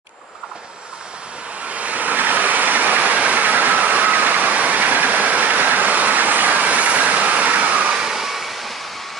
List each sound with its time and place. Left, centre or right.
1.7 s vehicle: right
7.9 s vehicle: centre